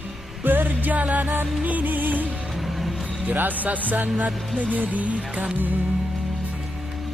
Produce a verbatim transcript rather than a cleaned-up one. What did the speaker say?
Perjalanan ini terasa sangat menyedihkan.